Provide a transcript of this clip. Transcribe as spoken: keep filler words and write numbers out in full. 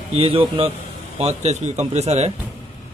ये जो अपना पाँच एच पी का कंप्रेसर है।